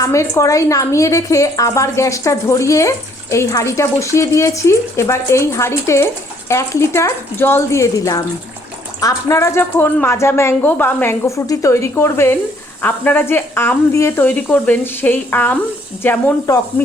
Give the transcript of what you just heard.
আমের কড়াই নামিয়ে রেখে আবার গ্যাসটা ধরিয়ে এই হাঁড়িটা বসিয়ে দিয়েছি। এবার এই হাঁড়িতে 1 লিটার জল দিয়ে দিলাম। আপনারা যখন মাজা ম্যাঙ্গো বা ম্যাঙ্গো ফ্রুটি তৈরি করবেন, আপনারা যে আম দিয়ে তৈরি করবেন সেই আম যেমন টক।